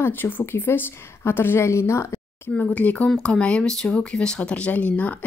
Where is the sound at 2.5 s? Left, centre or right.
Left.